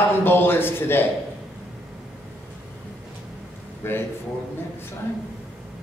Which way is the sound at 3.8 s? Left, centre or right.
Left.